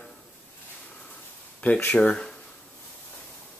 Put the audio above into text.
Picture.